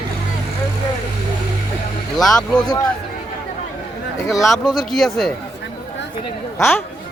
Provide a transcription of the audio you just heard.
লাভ লসের, এখানে লাভ লসের কি আছে? হ্যাঁ।